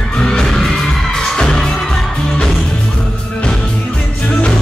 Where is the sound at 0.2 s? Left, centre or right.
Centre.